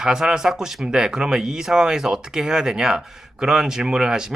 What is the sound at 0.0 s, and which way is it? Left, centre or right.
Speech, centre.